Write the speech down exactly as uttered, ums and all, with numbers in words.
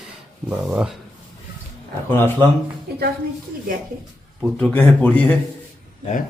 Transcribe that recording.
বাবা, এখন আসলাম এই চশমা কি দেখে? পুত্রকে পড়িয়ে। হ্যাঁ।